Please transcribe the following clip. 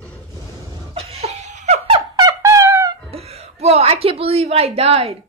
Bro, I can't believe I died.